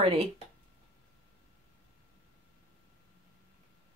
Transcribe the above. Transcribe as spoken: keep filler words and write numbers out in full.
Pretty.